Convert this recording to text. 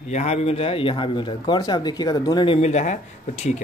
यहाँ भी मिल रहा है, यहाँ भी मिल रहा है। गौर से आप देखिएगा तो दोनों में मिल रहा है, तो ठीक है।